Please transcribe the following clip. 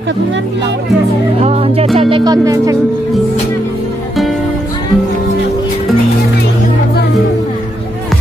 Gabungan. Oh, jajal tekon sing.